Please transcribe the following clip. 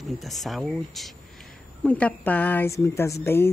Muita saúde, muita paz, muitas bênçãos.